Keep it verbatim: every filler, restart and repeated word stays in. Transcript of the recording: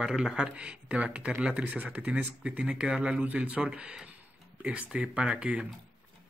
Va a relajar y te va a quitar la tristeza. Te tienes, te tiene que dar la luz del sol, este, para que.